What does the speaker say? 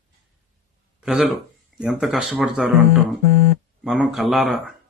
ప్రజలు ఎంత కష్టపడతారు అంటాం మనం కల్లారా.